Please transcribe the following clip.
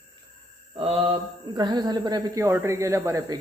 ग्राहक झाले बऱ्यापैकी, ऑर्डर गेल्या बऱ्यापैकी.